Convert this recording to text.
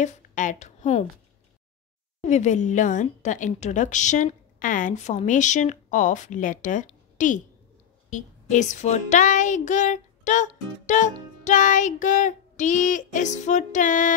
At home. We will learn the introduction and formation of letter T. T is for tiger, T, T, tiger. T is for